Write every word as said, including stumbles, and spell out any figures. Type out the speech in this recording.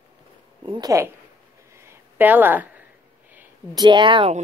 Okay. Bella, down.